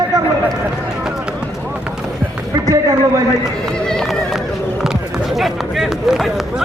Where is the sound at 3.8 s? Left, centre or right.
Centre.